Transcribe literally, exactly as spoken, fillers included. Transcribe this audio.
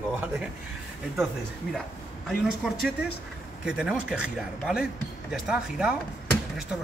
¿Vale? Entonces, mira, hay unos corchetes que tenemos que girar, ¿vale? Ya está, girado. El resto.